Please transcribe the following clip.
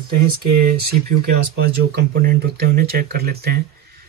हैं इसके CPU के आसपास जो कंपोनेंट होते हैं उन्हें चेक कर लेते हैं।